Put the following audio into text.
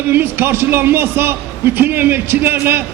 Talebimiz karşılanmazsa bütün emekçilerle.